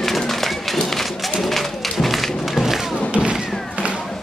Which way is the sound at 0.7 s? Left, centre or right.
Centre.